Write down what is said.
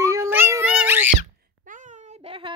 See you later. Bye. Bear hug.